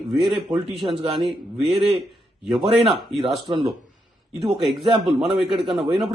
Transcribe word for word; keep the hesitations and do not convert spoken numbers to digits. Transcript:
వేరే పొలిటీషియన్స్ కానీ, వేరే ఎవరైనా ఈ రాష్ట్రంలో ఇది ఒక ఎగ్జాంపుల్. మనం ఎక్కడికన్నా పోయినప్పుడు.